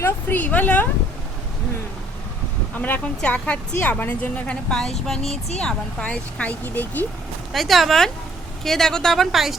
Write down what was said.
Free বলো। আমরা এখন চা খাচ্ছি। আবানের জন্য এখানে পায়েস বানিয়েছি। আবান পায়েস খাই কি দেখি, তাই তো আবান? খেয়ে দেখো তো আবান পায়েস।